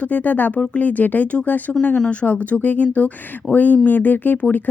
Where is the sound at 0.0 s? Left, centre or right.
Left.